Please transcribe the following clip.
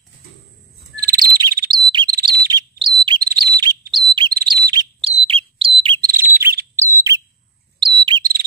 (no speech)